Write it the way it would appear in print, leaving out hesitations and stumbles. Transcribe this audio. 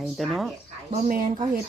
ตัวเนาะ บ่แมนเขาเฮ็ด